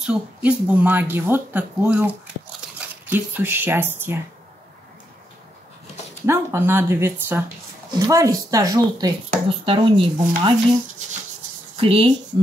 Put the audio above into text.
Из бумаги вот такую птицу счастья. Нам понадобится 2 листа желтой двусторонней бумаги, клей.